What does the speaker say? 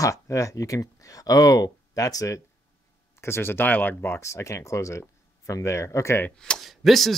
You can... Oh, that's it. Because there's a dialog box. I can't close it from there. Okay. This is